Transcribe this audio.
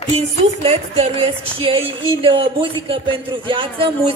Din suflet dăruiesc și ei în muzică pentru viață, muzică.